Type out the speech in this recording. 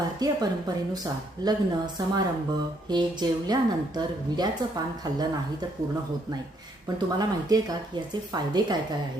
भारतीय परंपरेनुसार लग्न समारंभ हे जेवल्यानंतर विड्याचं पान खाल्लं नाही तर पूर्ण होत नाही. पण तुम्हाला माहिती आहे का की याचे फायदे काय काय आहेत?